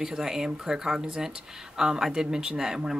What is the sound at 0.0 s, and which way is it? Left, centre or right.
Speech, centre.